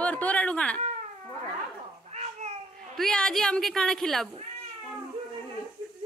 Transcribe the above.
ତୋର ଆଡୁ କାଣା? ତୁଇ ଆଜି ଆମକେ କାଣା ଖିଲାବୁ?